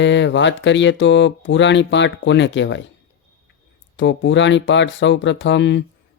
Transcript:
વાત કરીએ તો પુરાણી પાઠ કોને કહેવાય? તો પુરાણી પાઠ સૌપ્રથમ